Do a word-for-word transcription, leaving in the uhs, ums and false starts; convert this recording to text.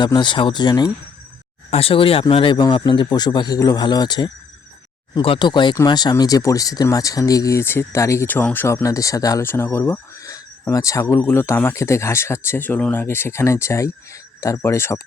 আপনাদের স্বাগত জানাই। আশা করি আপনারা এবং আপনাদের পশু পাখিগুলো ভালো আছে। গত কয়েক মাস আমি যে পরিস্থিতির মাঝখান দিয়ে গিয়েছি তারই কিছু অংশ আপনাদের সাথে আলোচনা করব। আমার ছাগলগুলো তামা খেতে ঘাস খাচ্ছে, চলুন আগে সেখানে যাই, তারপরে সব।